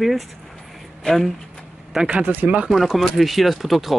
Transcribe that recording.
Wählst, dann kannst du das hier machen und dann kommt natürlich hier das Produkt raus.